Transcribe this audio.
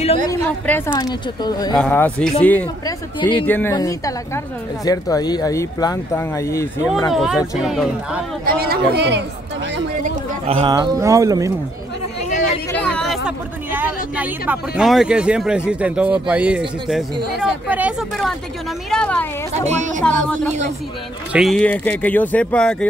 Y los mismos presos han hecho todo eso. Ajá, sí, sí. Los mismos presos tienen bonita la cárcel. Es cierto, ahí plantan, ahí siembran, cosechan y todo. También las mujeres de confianza. Ajá, no, es lo mismo. Pero es que genial que les ha dado esta oportunidad a Nayib, porque no, es que siempre existe en todo país, existe eso. Pero por eso, pero antes yo no miraba eso cuando estaban otros presidentes. Sí, es que yo sepa.